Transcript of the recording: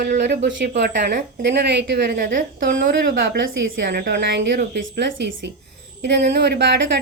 പോലുള്ളൊരു ബുഷി പോട്ടാണ്. ഇതിന് റേറ്റ് വരുന്നത് 90 രൂപ പ്ലസ് CC ആണ് കേട്ടോ. 90 rupees plus CC. ഇതിൽ നിന്ന് ഒരുപാട്.